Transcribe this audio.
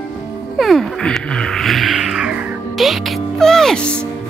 Check this!